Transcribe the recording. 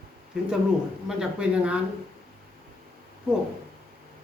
ถึงตำรวจมันจะเป็นอย่างนั้น พวก